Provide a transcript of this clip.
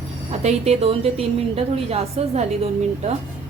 आता इथे 2 ते 3 मिनटं, थोडी जास्तच झाली 2 मिनटं.